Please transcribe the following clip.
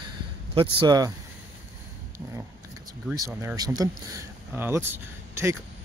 Let's, I got some grease on there or something. Let's take